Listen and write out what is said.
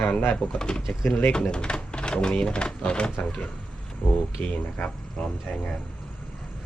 งานได้ปกติจะขึ้นเลข1ตรงนี้นะครับ เราต้องสังเกตโอเคนะครับ พร้อมใช้งาน